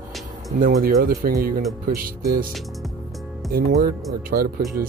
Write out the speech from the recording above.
And then with your other finger, you're going to push this inward, or try to push this.